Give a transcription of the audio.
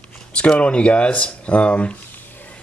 What's going on, you guys?